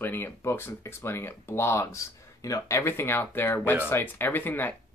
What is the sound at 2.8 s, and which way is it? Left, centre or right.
Speech, left.